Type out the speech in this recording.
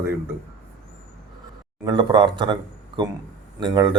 നിങ്ങളുടെ പ്രാർത്ഥനക്കും നിങ്ങളുടെ.